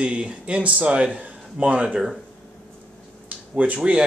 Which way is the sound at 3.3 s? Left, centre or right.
Right.